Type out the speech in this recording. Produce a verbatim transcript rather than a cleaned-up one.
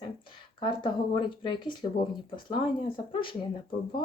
Карта говорить про якісь любовні послання, запрошення на побачення.